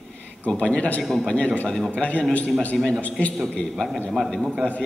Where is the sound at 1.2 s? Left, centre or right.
Left.